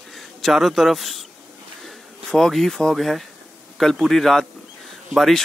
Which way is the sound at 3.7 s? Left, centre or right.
Centre.